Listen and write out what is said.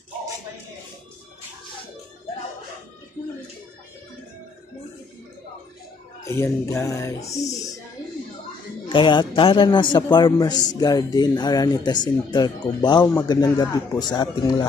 Ayan guys. Kaya tara na sa Farmers Garden, Araneta Center, Cubao. Magandang gabi po sa ating lahat.